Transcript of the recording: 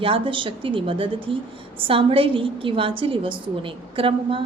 યાદશક્તિની મદદથી સાંભળેલી કે વાંચેલી વસ્તુઓને ક્રમમાં.